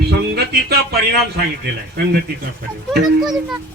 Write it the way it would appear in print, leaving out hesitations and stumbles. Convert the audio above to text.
संगतीचा परिणाम सांगितलेला आहे, संगतीचा परिणाम.